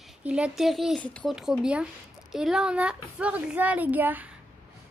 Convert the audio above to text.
Il atterrit, c'est trop trop bien. Et là on a Forza les gars.